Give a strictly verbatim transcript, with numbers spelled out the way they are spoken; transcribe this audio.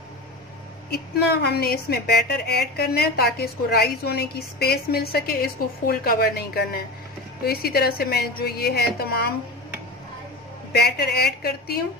इतना हमने इसमें बैटर ऐड करना है ताकि इसको राइज होने की स्पेस मिल सके, इसको फुल कवर नहीं करना है। तो इसी तरह से मैं जो ये है तमाम बैटर ऐड करती हूँ।